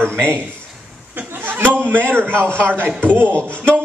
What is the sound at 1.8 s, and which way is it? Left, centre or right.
A man's voice, right.